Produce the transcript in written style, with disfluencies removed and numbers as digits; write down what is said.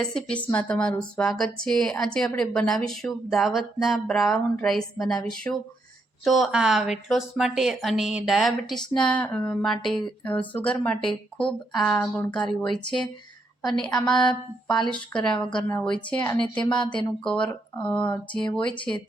રેસિપીસમાં તમારું સ્વાગત છે. આજે આપણે બનાવીશું દાવતના બ્રાઉન રાઈસ બનાવીશું. તો આ વેટ લોસ માટે અને ડાયાબિટીસના માટે, સુગર માટે ખૂબ આ ગુણકારી હોય છે અને આમાં પાલિશ કર્યા વગરના હોય છે અને તેમાં તેનું કવર જે હોય છે.